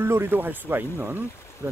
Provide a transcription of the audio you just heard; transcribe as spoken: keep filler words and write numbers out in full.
물놀이도 할 수가 있는 그런.